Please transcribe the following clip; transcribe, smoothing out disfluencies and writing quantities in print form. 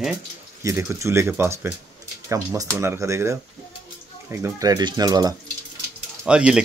हैं। ये देखो चूल्हे के पास पे क्या मस्त बना रखा, देख रहे हो, एकदम ट्रेडिशनल वाला। और ये।